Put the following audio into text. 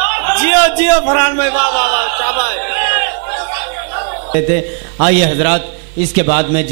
जियो जियो फरहान भाई, वाह वाह वाह, शाबाश। आइए हजरात, इसके बाद में।